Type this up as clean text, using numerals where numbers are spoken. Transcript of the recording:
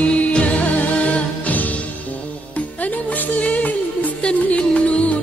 أنا مش ليل مستني النور.